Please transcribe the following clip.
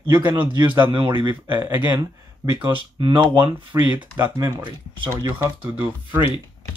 You cannot use that memory again because no one freed that memory. So you have to do free.